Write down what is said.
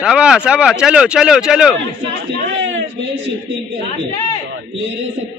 शाबाश शाबाश, चलो चलो चलो। में शिफ्टिंग करेंगे। प्लेयर।